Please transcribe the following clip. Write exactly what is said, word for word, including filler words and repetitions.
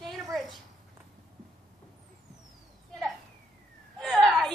Stay in a bridge. Stand up.